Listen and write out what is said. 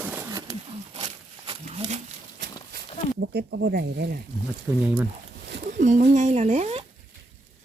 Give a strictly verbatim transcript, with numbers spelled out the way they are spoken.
บ่เก็บก็บ่ได้ได้ล่ะ เอาตัวใหญ่มัน มันบ่ใหญ่แล้วแหละ